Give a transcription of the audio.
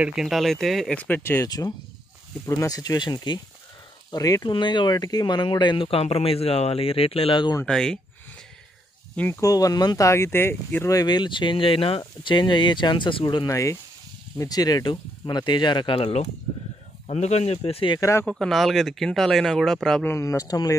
7 quintal అయితే expect చేయొచ్చు ఇప్పుడున్న సిచ్యువేషన్కి. రేట్లు ఉన్నాయి కాబట్టి మనం కూడా ఎందుకు కాంప్రమైజ్ కావాలి, రేట్లు ఎలాగో ఉంటాయి. ఇంకో 1 మంత్ ఆగితే 20,000 చేంజ్ అయ్యే ఛాన్సెస్ కూడా ఉన్నాయి మిర్చి రేటు మన తేజ రకాలలో. అందుకని చెప్పేసి ఎకరాకు ఒక 4-5 క్వింటాలైనా కూడా ప్రాబ్లం నష్టం లేదు.